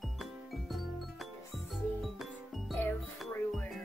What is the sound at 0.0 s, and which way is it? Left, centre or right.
Music, centre.